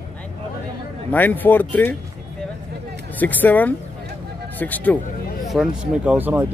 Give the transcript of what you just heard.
9436762. Friends, మీకు అవసరం అయితే.